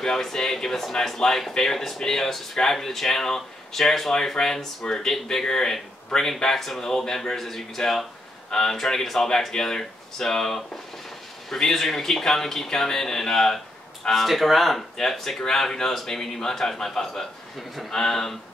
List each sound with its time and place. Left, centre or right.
0.0 s speech: centre
17.9 s speech: centre